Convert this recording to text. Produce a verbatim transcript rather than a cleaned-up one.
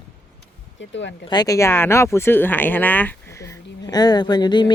เจ๊ตวนกับ ไผกะยาเนาะผู้ซื้อให้หั้นนะ เออเพิ่นอยู่ดี